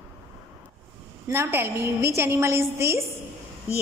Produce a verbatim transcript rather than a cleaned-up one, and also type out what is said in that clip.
Now tell me, which animal is this?